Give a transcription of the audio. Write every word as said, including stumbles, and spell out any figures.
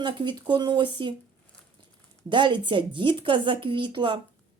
На квітконосі. Далі ця дітка заквітла.